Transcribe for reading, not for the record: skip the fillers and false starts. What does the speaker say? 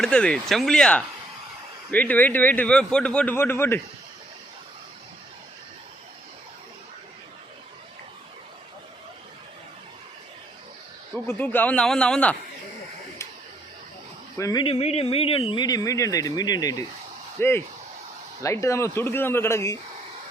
அடுத்தது செம்புலியா. Weight wait weight, போட்டு போட்டு போட்டு போட்டு. தூக்கு தூக்கு, அவன் தான் அவன் தான் அவன் தான். கொஞ்சம் medium medium medium medium medium tight, medium tight. டேய், லைட்டு தான் துடுக்கு தான் கிடக்கு.